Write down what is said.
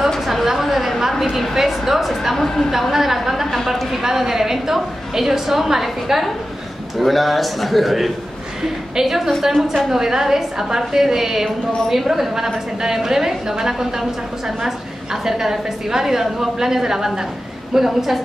Os saludamos desde el Mad Viking Fest 2. Estamos junto a una de las bandas que han participado en el evento. Ellos son Maleficarum. Muy buenas. Ellos nos traen muchas novedades, aparte de un nuevo miembro que nos van a presentar en breve. Nos van a contar muchas cosas más acerca del festival y de los nuevos planes de la banda. Bueno, muchas